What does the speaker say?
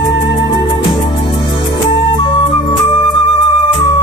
(no speech)